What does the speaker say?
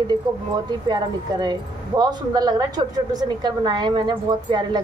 देखो बहुत ही प्यारा निक्कर है, बहुत सुंदर लग रहा है। छोटे छोटे से निक्कर बनाए हैं मैंने, बहुत प्यारे लग।